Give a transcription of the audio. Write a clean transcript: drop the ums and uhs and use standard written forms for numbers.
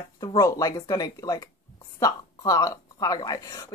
Throat, like it's gonna like suck. But